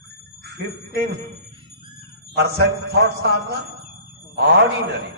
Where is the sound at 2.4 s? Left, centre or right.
Right.